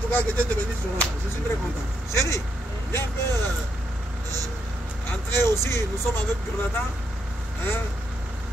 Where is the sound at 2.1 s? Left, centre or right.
Left.